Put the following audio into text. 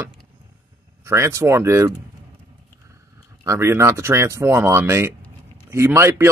Transform, dude. Time for you not to transform on me. He might be